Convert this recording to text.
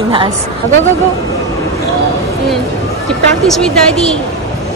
Go, go, go. Keep practice with Daddy.